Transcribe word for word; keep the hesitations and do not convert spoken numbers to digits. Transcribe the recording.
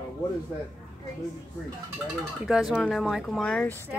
What is that movie Grease? That is, You guys want to know Michael Myers?